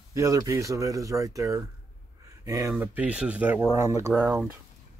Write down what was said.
The other piece of it is right there, and the pieces that were on the ground.